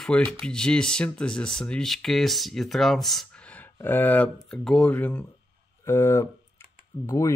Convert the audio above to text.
For FPGA synthesis, in which case it runs Gowin GUI.